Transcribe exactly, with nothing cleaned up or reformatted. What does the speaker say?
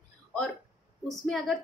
और उसमें अगर।